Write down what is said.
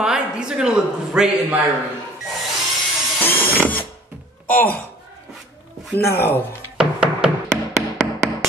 These are going to look great in my room. Oh, no.